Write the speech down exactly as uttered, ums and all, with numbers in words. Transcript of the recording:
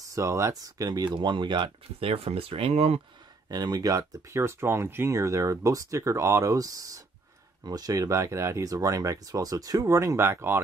So that's gonna be the one we got there from Mister Ingram. And then we got the Pierre Strong Junior there, both stickered autos. And we'll show you the back of that. He's a running back as well. So two running back autos.